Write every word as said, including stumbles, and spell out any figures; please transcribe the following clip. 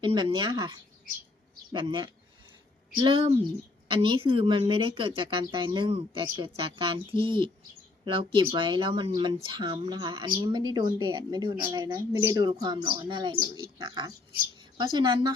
เป็นแบบนี้ค่ะ แบบเนี้ย เริ่มอันนี้คือมันไม่ได้เกิดจากการตายนึ่ง แต่เกิดจากการที่ เราเก็บไว้แล้วมันมันช้ำนะคะ อันนี้ไม่ได้โดนแดดไม่โดนอะไรนะ ไม่ได้โดนความร้อนอะไรเลยนะคะ เพราะฉะนั้นนะ